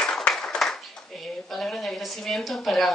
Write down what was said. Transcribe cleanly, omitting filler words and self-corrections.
Palabras de agradecimiento para